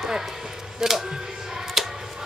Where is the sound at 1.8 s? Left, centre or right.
Centre.